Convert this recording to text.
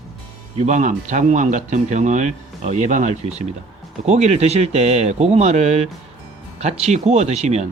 유방암, 자궁암 같은 병을 예방할 수 있습니다. 고기를 드실 때 고구마를 같이 구워 드시면